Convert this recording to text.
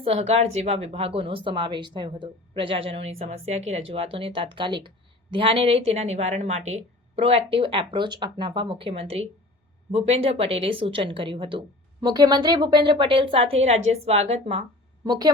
સહકાર જેવા વિભાગોનો સમાવેશ થયો હતો. પ્રજાજનોની સમસ્યા કે રજૂઆતોને તાત્કાલિક ધ્યાને લઈ તેના નિવારણ માટે પ્રોએક્ટિવ એપ્રોચ અપનાવવા મુખ્યમંત્રી ભૂપેન્દ્ર પટેલે સૂચન કર્યું હતું. મુખ્યમંત્રી ભૂપેન્દ્ર પટેલ સાથે રાજ્ય સ્વાગતમાં મુખ્ય.